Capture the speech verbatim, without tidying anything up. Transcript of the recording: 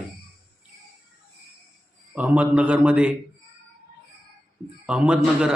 अहमदनगरमध्ये अहमदनगर.